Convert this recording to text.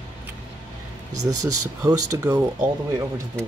Because this is supposed to go all the way over to the